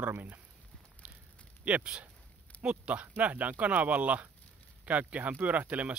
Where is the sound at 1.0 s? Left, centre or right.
Centre.